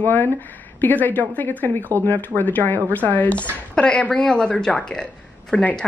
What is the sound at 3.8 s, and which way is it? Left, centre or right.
A woman's voice, centre.